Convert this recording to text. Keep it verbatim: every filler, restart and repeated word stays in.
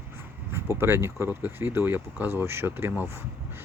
В попередніх коротких відео я показував, що отримав.